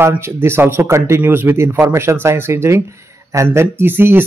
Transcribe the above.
Branch, this also continues with Information Science Engineering, and then ECE.